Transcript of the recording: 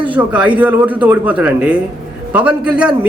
ఒక 5,000 ఓట్లతో ఓడిపోతాడండి. పవన్ కళ్యాణ్.